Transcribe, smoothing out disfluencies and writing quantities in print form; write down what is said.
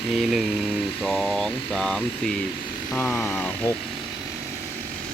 มีหนึ่งสองสามสี่ห้าหก